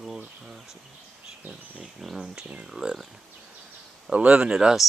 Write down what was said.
4, 5, 6, 7, 8, 9, 10, 11. 11 that I